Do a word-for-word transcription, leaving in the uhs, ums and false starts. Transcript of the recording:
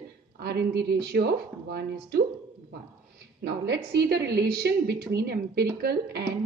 are in the ratio of one is to one. Now let's see the relation between empirical and